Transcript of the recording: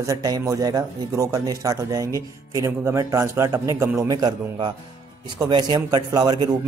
सा टाइम हो जाएगा, ये ग्रो करने स्टार्ट हो जाएंगे, फिर इनको मैं ट्रांसप्लांट अपने गमलों में कर दूंगा। इसको वैसे हम कट फ्लावर के रूप।